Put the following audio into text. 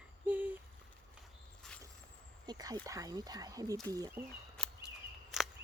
ให้ใครถ่ายไม่ถ่ายให้บีบีอ่ะโอ้